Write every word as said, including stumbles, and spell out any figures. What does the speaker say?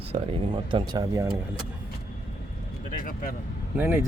Sorry, ఇది మొత్తం చాబీ on కాలే. नहीं नहीं.